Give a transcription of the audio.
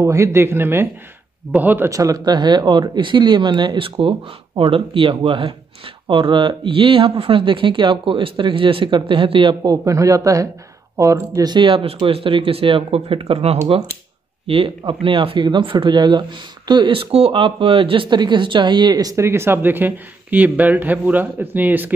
वही देखने में बहुत अच्छा लगता है और इसीलिए मैंने इसको ऑर्डर किया हुआ है। और ये यहाँ पर फ्रेंड्स देखें कि आपको इस तरीके से जैसे करते हैं तो ये आपको ओपन हो जाता है और जैसे ही आप इसको इस तरीके से आपको फिट करना होगा ये अपने आप ही एकदम फिट हो जाएगा। तो इसको आप जिस तरीके से चाहिए इस तरीके से आप देखें कि ये बेल्ट है पूरा, इतनी इसकी।